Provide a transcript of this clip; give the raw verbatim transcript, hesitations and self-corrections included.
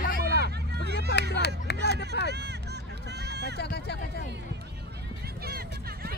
Bola. Pergi depan Imran. Imran depan. Kacau, kacau, kacau.